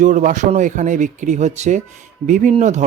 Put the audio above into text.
পুজোর বাসনও এখানে বিক্রি হচ্ছে। বিভিন্ন।